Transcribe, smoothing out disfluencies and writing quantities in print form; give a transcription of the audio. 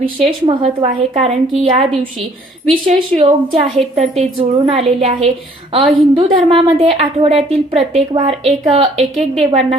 विशेष महत्व आहे, कारण की या दिवशी विशेष योग जे आहेत तर ते जुळून आलेले आहे. हिंदू धर्मामध्ये आठवड्यातील प्रत्येक वार एक एक देवांना.